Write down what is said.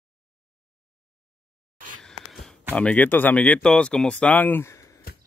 Amiguitos, amiguitos, ¿cómo están?